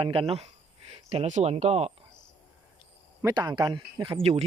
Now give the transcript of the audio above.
กันเนาะ แต่ละส่วนก็ ไม่ต่างกันนะครับอยู่ที่